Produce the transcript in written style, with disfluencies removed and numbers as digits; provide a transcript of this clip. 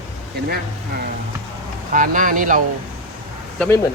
เห็นไหมคานหน้านี้เรา จะไม่เหมือน